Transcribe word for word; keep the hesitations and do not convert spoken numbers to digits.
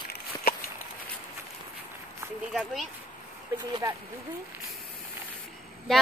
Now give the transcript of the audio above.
Biggity got green. Biggity about to do green.